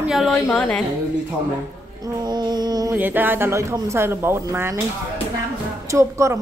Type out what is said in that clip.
យកលុយមើលណែ លុយធំហ្មង អូនិយាយទៅឲ្យតែលុយធំមិនសូវរបូតប៉ុន្មាននេះជួបកុរ។